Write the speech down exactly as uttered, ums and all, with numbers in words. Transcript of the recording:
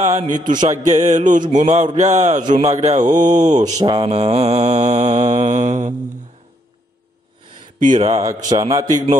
Τους αγγέλους μου να ουρλιάζουν άγρια όσανα. Πειράξανα τη γνώση.